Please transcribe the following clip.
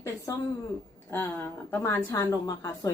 เป็นส้ม ประมาณชานมอะค่ะสวย